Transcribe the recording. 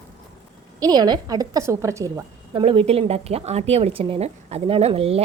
ഇനിയാണ് അടുത്ത സൂപ്പർ ചേരുവ. നമ്മൾ വീട്ടിലുണ്ടാക്കിയ ആട്ടിയ വെളിച്ചെണ്ണയാണ്. അതിനാണ് നല്ല